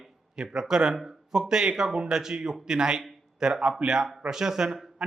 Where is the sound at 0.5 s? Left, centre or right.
Centre.